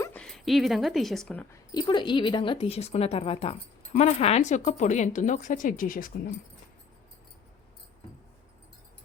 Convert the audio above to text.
ఈ విధంగా తీసేసుకున్నాం. ఇప్పుడు ఈ విధంగా తీసేసుకున్న తర్వాత మన హ్యాండ్స్ యొక్క పొడుగు ఎంత ఉందో ఒకసారి చెక్ చేసేసుకుందాం.